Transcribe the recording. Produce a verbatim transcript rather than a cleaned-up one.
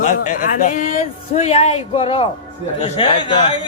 আমি শুয়াই গরম। একটা।